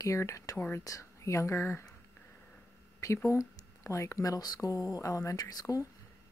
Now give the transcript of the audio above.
Geared towards younger people, like middle school, elementary school.